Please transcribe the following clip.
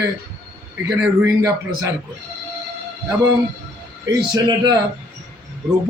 এখানে রোহিঙ্গা প্রচার করে। এবং এই ছেলেটা।